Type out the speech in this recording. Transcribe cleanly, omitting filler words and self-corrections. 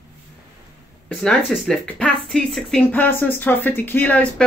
It's noticed lift capacity, 16 persons, 1250 kilos.